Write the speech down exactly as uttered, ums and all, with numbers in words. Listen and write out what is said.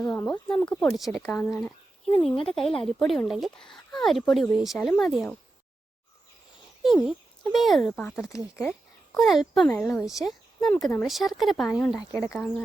ആകുമ്പോൾ നമുക്ക് പൊടിച്ചെടുക്കാവുന്നതാണ്. ഇനി നിങ്ങളുടെ കയ്യിൽ അരിപ്പൊടി ഉണ്ടെങ്കിൽ ആ അരിപ്പൊടി ഉപയോഗിച്ചാലും മതിയാവും. ഇനി വേറൊരു പാത്രത്തിലേക്ക് ഒരല്പം വെള്ളം ഒഴിച്ച് നമുക്ക് നമ്മുടെ ശർക്കര പാനി ഉണ്ടാക്കിയെടുക്കാവുന്നതാണ്.